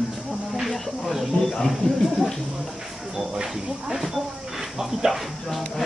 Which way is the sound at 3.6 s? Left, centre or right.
Centre.